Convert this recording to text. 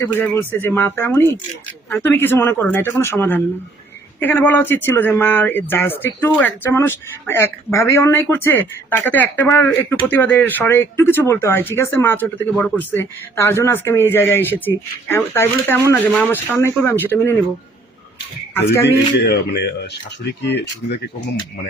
বুঝাই বলছে যে মা তো এমনই, তুমি কিছু মনে করো না, এটা কোনো সমাধান না। এখানে বলা উচিত ছিল যে মা জাস্ট একটু একটা মানুষ একভাবেই অন্যায় করছে, তাকে তো একটাবার একটু প্রতিবাদের স্বরে একটু কিছু বলতে হয়। ঠিক আছে, মা ছোট থেকে বড় করছে, তার জন্য আজকে আমি এই জায়গায় এসেছি, তাই বলে তো এমন না যে মা আমার সাথে অন্যায় করবে আমি সেটা মেনে নেবো। আজকে আমি মানে শাশুড়ি কি সুস্মিতাকে কখনো মানে